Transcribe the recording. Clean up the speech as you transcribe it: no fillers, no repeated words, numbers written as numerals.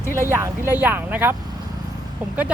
ทีละอย่างทีละอย่างนะครับ ผมก็จะ